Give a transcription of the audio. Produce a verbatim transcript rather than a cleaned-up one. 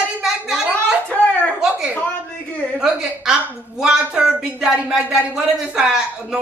Mac Daddy. Walter. Ok. Cardigan. Ok, ah, Walter, Big Daddy, Mac Daddy, whatever sa.